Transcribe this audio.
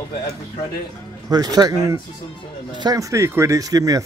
Bit every credit. Well, it's taking 3 quid, it's giving me a